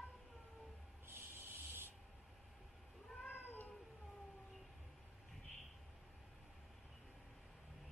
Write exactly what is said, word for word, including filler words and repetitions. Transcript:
(no speech)